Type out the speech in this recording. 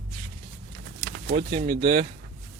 Потім іде.